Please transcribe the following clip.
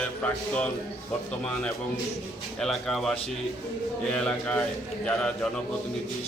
প্রাক্তন, বর্তমান এবং এলাকাবাসী, এ এলাকায় যারা জনপ্রতিনিধি।